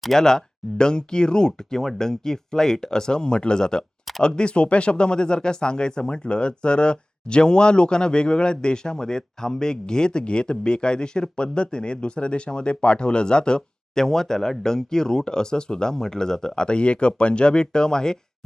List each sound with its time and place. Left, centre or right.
0.2 s speech: centre